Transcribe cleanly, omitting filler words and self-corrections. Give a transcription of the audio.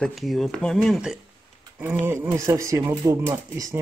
Такие вот моменты. Не совсем удобно и снимать.